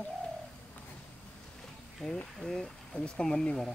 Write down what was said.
ए, अब इसका मन नहीं भरा।